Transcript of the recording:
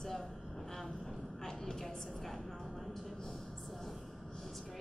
So you guys have gotten all mine too, so it's great.